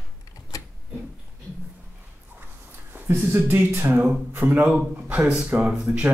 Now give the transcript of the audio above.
This is a detail from an old postcard of the J.